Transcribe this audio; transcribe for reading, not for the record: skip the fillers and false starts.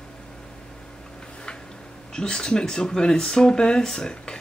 Just to mix it up a bit, and it's so basic.